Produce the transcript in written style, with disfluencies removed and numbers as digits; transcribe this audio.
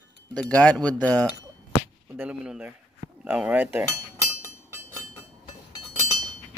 The guide with the aluminum there. That one right there.